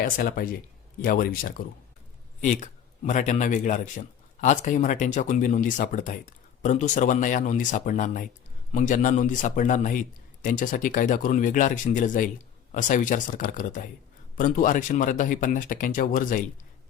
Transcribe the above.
असायला पाहिजे यावर विचार करू. 1. मराठ्यांना वेगळं आरक्षण. आज काही मराठ्यांच्या कुणबी नोंदी सापडत आहेत, परंतु सर्वांना या नोंदी सापडणार नाहीत. मग ज्यांना नोंदी सापडणार नाहीत त्यांच्यासाठी कायदा करून वेगळं आरक्षण दिलं जाईल असा विचार सरकार करत आहे. परंतु आरक्षण मर्यादा ही 50 टक्क्यांच्या वर जाईल.